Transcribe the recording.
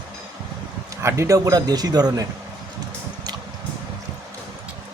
হাড্ডিটাও পুরো দেশি ধরনের।